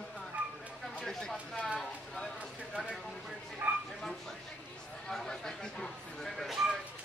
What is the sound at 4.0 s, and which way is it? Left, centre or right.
Speech, centre.